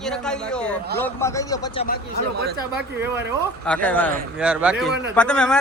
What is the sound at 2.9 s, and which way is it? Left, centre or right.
Speech, centre.